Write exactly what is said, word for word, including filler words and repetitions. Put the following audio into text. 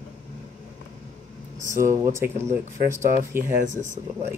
So we'll take a look. First off, he has this little like